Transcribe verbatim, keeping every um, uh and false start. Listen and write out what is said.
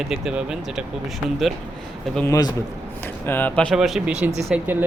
দেখতে পাবেন, যেটা খুবই সুন্দর এবং মজবুত। পাশাপাশি বিশ ইঞ্চি সাইকেলে।